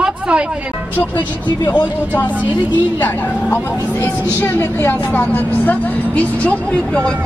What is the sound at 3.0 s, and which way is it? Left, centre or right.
A woman's voice, left.